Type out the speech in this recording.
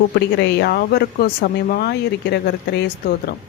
கூப்பிடுகிற யாவருக்கும் சமீபமாய் இருக்கிற கர்த்தரே ஸ்தோத்திரம்.